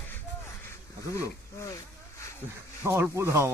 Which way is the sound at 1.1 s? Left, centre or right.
Left.